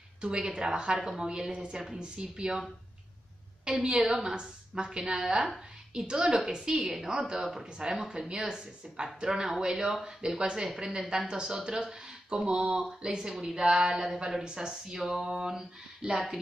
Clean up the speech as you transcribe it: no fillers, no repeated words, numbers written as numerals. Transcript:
Tuve que trabajar, como bien les decía al principio, el miedo más que nada, y todo lo que sigue, ¿no? Todo, porque sabemos que el miedo es ese patrón abuelo del cual se desprenden tantos otros, como la inseguridad, la desvalorización, la